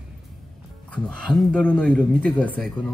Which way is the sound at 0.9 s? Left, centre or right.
Centre.